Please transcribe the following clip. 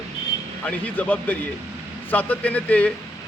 आणि ही जबाबदारी आहे सातत्याने ते.